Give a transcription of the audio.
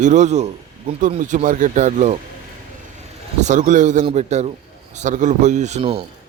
ఈరోజు గుంటూరు మిర్చి మార్కెట్ యార్డ్లో సరుకులు ఏ విధంగా పెట్టారు, సరుకుల పొజిషను.